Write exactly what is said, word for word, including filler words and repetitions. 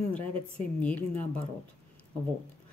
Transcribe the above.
Нравятся и мне или наоборот. Вот.